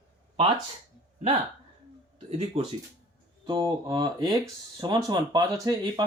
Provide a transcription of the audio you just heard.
5 না, তো এদিক করছি, তো এক্স সমান সমান 5 আছে এই।